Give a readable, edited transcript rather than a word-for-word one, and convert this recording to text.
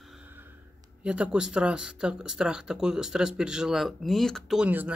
Я такой страх, такой стресс пережила. Никто не знает.